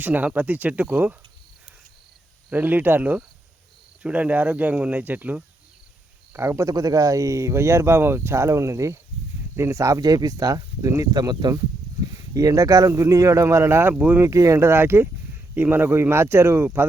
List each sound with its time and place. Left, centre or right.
0.0 s speech: right
2.5 s speech: right
6.3 s speech: right
6.7 s speech: right
13.9 s speech: right
14.2 s speech: right